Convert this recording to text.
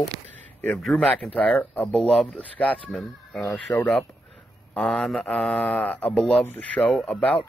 If Drew McIntyre, a beloved Scotsman, showed up on a beloved show about